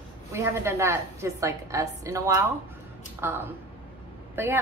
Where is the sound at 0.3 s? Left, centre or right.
Centre.